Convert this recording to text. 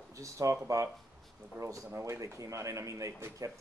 Just talk about the girls and the way they came out, and I mean, they kept